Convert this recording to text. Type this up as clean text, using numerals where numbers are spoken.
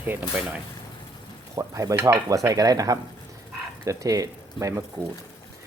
เทศลงไปหน่อย ใครไม่ชอบก็ใส่ก็ได้นะครับ เกลือเทศใบมะกรูด